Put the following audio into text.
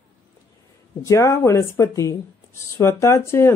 ज्या वनस्पती स्वतःचे